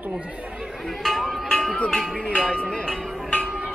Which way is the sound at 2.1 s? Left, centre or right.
Left.